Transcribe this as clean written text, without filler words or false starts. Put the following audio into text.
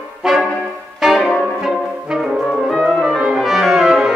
(no speech)